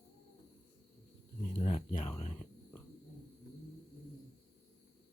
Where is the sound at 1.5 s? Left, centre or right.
Left.